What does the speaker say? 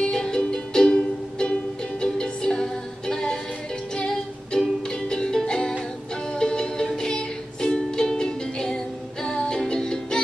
Selective memories in the